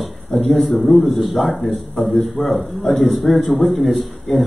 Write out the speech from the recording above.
Against the rulers of darkness of this world, against spiritual wickedness in